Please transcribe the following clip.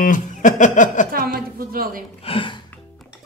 Tamam, hadi pudra alayım.